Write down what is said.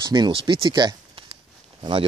Mínusz picike, de nagyon.